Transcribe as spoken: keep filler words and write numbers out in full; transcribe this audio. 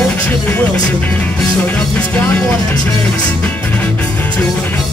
Jimmy Wilson, sure enough, he's got what it takes to.